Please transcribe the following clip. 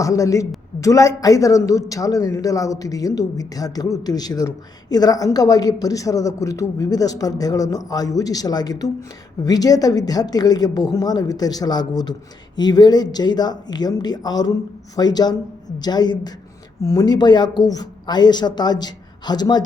ಹಾಲ್ನಲ್ಲಿ ಜುಲೈ 5ರಂದು ಚಾಲನೆ ನೀಡಲಾಗುತ್ತಿದೆ ಎಂದು ವಿದ್ಯಾರ್ಥಿಗಳು ತಿಳಿಸಿದರು. ಇದರ ಅಂಗವಾಗಿ ಪರಿಸರದ ಕುರಿತು ವಿವಿಧ ಸ್ಪರ್ಧೆಗಳನ್ನು ಆಯೋಜಿಸಲಾಗಿದ್ದು, ವಿಜೇತ ವಿದ್ಯಾರ್ಥಿಗಳಿಗೆ ಬಹುಮಾನ ವಿತರಿಸಲಾಗುವುದು. ಈ ವೇಳೆ ಜೈದಾ, ಎಂಡಿ ಹಾರೂನ್, ಫೈಜಾನ್, ಜಾಯಿದ್, ಮುನಿಬಾ ಯಾಕೂಬ್, ಆಯೇಷಾ ತಾಜ್, ಹಜ್ಮಾ.